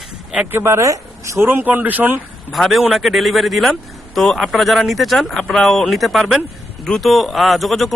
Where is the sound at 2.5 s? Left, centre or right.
Centre.